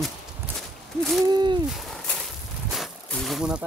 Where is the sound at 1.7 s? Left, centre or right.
Centre.